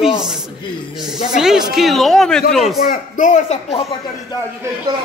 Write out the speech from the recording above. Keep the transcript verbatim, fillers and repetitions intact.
seis quilômetros! Doa essa porra pra caridade, velho. Pelo